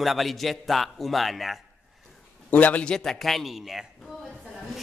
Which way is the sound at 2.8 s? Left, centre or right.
Centre.